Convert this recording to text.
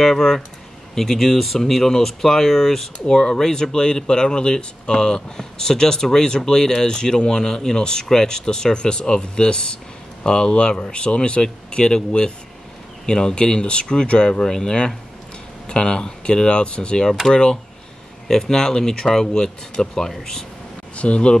Screwdriver. You could use some needle nose pliers or a razor blade, but I don't really suggest a razor blade as you don't want to, scratch the surface of this lever. So let me just get it with, getting the screwdriver in there. Kind of get it out since they are brittle. If not, let me try with the pliers. So a little